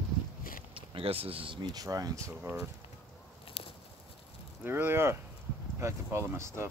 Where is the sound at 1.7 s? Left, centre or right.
Right.